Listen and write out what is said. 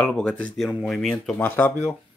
Porque este sí tiene un movimiento más rápido.